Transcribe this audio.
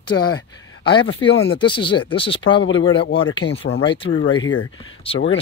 I have a feeling that this is it. This is probably where that water came from, right through right here. So we're going to